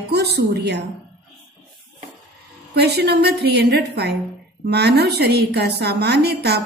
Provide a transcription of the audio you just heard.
Glycosuria. Question number 305, मानव शरीर का सामान्य ताप।